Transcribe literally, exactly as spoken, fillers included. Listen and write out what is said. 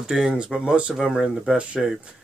Dings, but most of them are in the best shape.